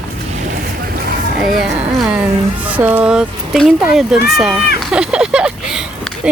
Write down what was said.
Ayan. So, tingin tayo dun sa